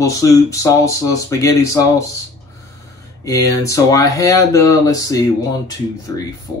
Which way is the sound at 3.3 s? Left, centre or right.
Centre.